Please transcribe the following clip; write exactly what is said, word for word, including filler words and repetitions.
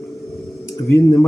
Він не